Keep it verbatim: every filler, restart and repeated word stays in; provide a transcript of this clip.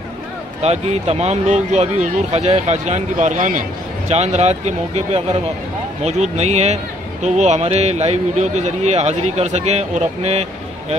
ताकि तमाम लोग जो अभी हुज़ूर ख्वाजा ख्वाजगान की बारगाह में चांद रात के मौके पे अगर मौजूद नहीं है तो वो हमारे लाइव वीडियो के ज़रिए हाज़िरी कर सकें और अपने।